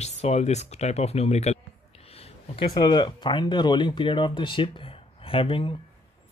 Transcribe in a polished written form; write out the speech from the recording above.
Solve this type of numerical. Okay, so find the rolling period of the ship having